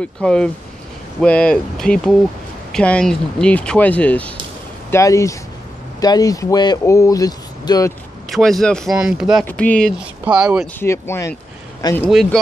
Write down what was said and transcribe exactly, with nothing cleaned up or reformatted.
Cove where people can leave treasures. That is that is where all the, the treasure from Blackbeard's pirate ship went, and we're going.